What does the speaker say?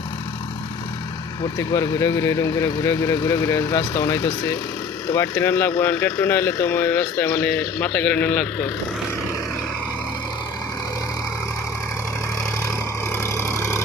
প্রত্যেকবার ঘুরে ঘুরে এরকম করে ঘুরে ঘুরে ঘুরে ঘুরে রাস্তা বানাইতেছে। তো বাড়িতে নেন লাগবো না, ট্রাক্টর না হলে তো আমার রাস্তায় মানে মাথা করে নেন লাগতো।